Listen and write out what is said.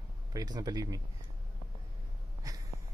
But he doesn't believe me.